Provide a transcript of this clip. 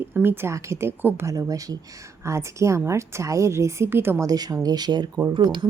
আমি চা খেতে খুব ভালোবাসি। আজকে আমার চায়ের রেসিপি তোমাদের সঙ্গে শেয়ার করব। প্রথমে।